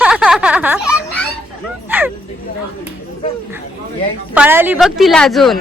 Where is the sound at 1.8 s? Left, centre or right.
Centre.